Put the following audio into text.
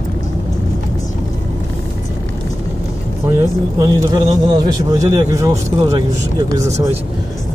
Oni dopiero do nas, wiesz, powiedzieli, jak już było wszystko dobrze, jak już zacząłeś.